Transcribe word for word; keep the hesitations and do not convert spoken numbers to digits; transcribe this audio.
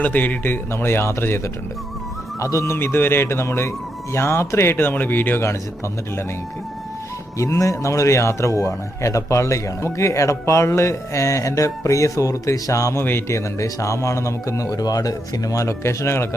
തേടിയിട്ട് നമ്മൾ യാത്ര ചെയ്തിട്ടുണ്ട്. അതൊന്നും ഇതുവരെയായിട്ട് നമ്മൾ യാത്രയായിട്ട് നമ്മൾ വീഡിയോ കാണിച്ച് തന്നിട്ടില്ല നിങ്ങൾക്ക്. ഇന്ന് നമ്മളൊരു യാത്ര പോവാണ്, എടപ്പാളിലേക്കാണ്. നമുക്ക് എടപ്പാളിൽ എന്റെ പ്രിയ സുഹൃത്ത് ശ്യാമ് വെയിറ്റ് ചെയ്യുന്നുണ്ട്. ശ്യാമാണ് നമുക്കിന്ന് ഒരുപാട് സിനിമാ ലൊക്കേഷനുകളൊക്കെ.